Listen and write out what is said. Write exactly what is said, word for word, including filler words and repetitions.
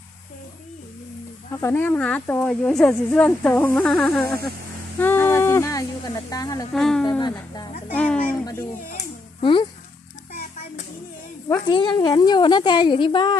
เขาก็แนมหาโตอยู่เสือสีส่วนโตมา ถ้าว่าที่มาอยู่กับนาตาฮะเลยไปบ้านนาตามาดู หืม เมื่อกี้ยังเห็นอยู่นะแต่อยู่ที่บ้าน